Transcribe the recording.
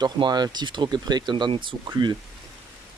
Doch mal Tiefdruck geprägt und dann zu kühl.